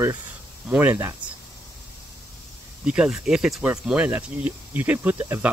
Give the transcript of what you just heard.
Worth more than that. Because if it's worth more than that, you can put a